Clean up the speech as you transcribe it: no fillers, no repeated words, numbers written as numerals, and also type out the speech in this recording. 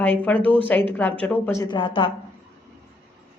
ફળદુ સહિત ગ્રામજનો ઉપસ્થિત રહ્યા હતા.